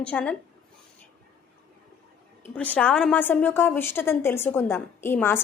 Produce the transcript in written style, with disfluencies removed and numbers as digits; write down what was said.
Channel. ఇప్పుడు శ్రావణ మాసం యొక్క విశిష్టతను తెలుసుకుందాం. ఈ మాసం.